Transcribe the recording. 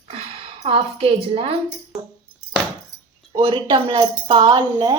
Half கேஜில் ஒரு tumbler பாலில்.